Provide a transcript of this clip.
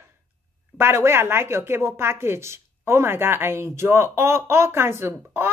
By the way, I like your cable package. Oh my God, I enjoy all kinds of.